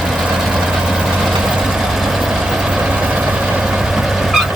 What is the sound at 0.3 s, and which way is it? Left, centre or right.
Vehicle, centre.